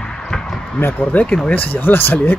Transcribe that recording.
Me acordé que no había sellado la salida de